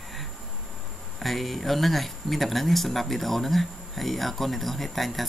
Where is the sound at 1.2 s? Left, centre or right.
Centre.